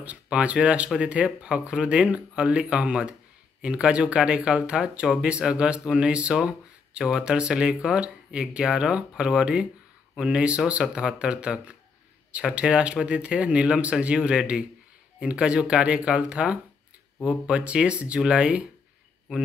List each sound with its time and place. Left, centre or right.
0.0 s speech: right